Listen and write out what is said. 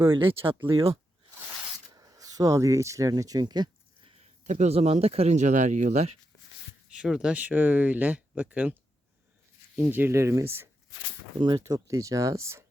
Böyle çatlıyor. Su alıyor içlerine çünkü. Tabii o zaman da karıncalar yiyorlar. Şurada şöyle bakın incirlerimiz. Bunları toplayacağız.